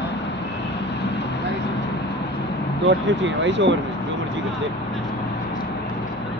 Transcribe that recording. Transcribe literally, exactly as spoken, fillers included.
दो अट्ठे चाहिए भाई इस ओवर में, जो मर्जी कर दे।